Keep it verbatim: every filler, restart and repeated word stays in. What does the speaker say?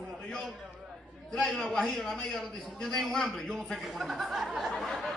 Yo trae una guajira a la media hora, dice, yo tengo hambre, yo no sé qué comer.